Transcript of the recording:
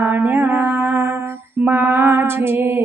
माझे.